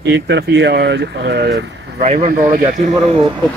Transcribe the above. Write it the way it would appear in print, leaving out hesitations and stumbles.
एक तरफ ये रायविंड रोड जाती है रोड को।